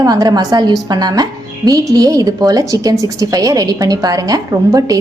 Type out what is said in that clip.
வாங்குற மசால் யூஸ் பண்ணாமல் வீட்லேயே இது போல் சிக்கன் 65 ரெடி பண்ணி பாருங்கள். ரொம்ப.